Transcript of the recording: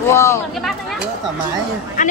Wow. Cái bát này nhá. Thoải mái.